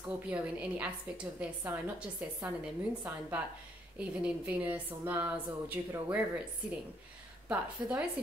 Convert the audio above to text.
Scorpio in any aspect of their sign, not just their sun and their moon sign, but even in Venus or Mars or Jupiter or wherever it's sitting. But for those of